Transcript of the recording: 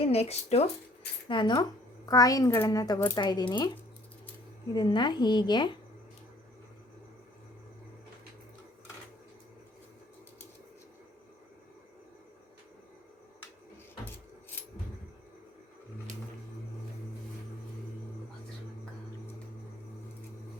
Next ನಾನು ಕಾಯಿನ್ಗಳನ್ನು ತಗೋತಾ ಇದ್ದೀನಿ. ಇದನ್ನು ಹೀಗೆ.